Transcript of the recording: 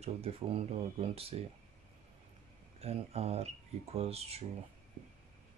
Of the formula, we're going to say NR equals to.